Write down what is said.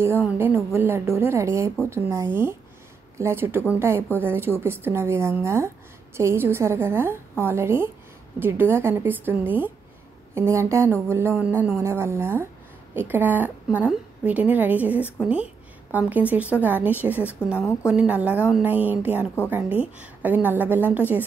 ఉండే నువ్వుల లడ్డూలు రెడీ అయిపోతున్నాయి. ఇలా చుట్టుకుంటే అయిపోతుంది చూపిస్తున్న విధంగా. చెయ్యి చూసారు కదా, ఆల్రెడీ జిడ్డుగా కనిపిస్తుంది, ఎందుకంటే ఆ నువ్వుల్లో ఉన్న నూనె వల్ల. ఇక్కడ మనం వీటిని రెడీ చేసేసుకుని పంకిన్ సీడ్స్తో గార్నిష్ చేసేసుకుందాము. కొన్ని నల్లగా ఉన్నాయి ఏంటి అనుకోకండి, అవి నల్ల బెల్లంతో చేసే.